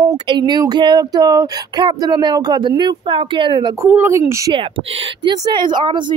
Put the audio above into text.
A new character, Captain America, the new Falcon, and a cool looking ship. This set is honestly